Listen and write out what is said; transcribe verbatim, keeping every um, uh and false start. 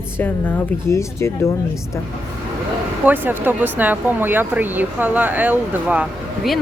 На в'їзді до міста. Ось автобус, на якому я приїхала, Л два. Він